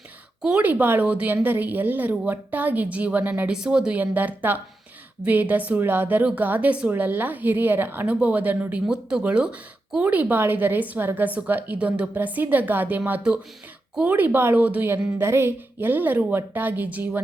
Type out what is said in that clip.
ಕೂಡಿ ಬಾಳುವುದು ಎಂದರೆ ಎಲ್ಲರೂ ಒಟ್ಟಾಗಿ ಜೀವನ ನಡೆಸುವುದು ಎಂದರ್ಥ. ವೇದ ಸುಳ್ಳಾದರೂ ಗಾದೆ ಸುಳ್ಳಲ್ಲ. ಹಿರಿಯರ ಅನುಭವದ ನುಡಿಮುತ್ತುಗಳು. ಕೂಡಿ ಬಾಳಿದರೆ ಸ್ವರ್ಗ ಸುಖ, ಇದೊಂದು ಪ್ರಸಿದ್ಧ ಗಾದೆ ಮಾತು. ಕೂಡಿ ಬಾಳುವುದು ಎಂದರೆ ಎಲ್ಲರೂ ಒಟ್ಟಾಗಿ ಜೀವನ.